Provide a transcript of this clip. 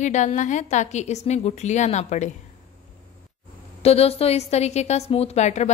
ही डालना है ताकि इसमें गुठलियाँ ना पड़े। तो दोस्तों इस तरीके का स्मूथ बैटर।